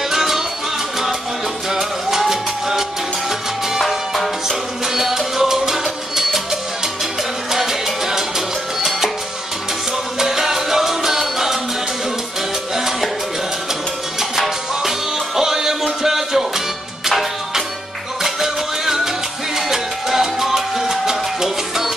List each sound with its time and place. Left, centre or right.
0.1 s music: centre
1.7 s salsa music: centre
3.8 s music: centre
7.5 s salsa music: centre
10.1 s music: centre
12.7 s salsa music: centre
14.3 s music: centre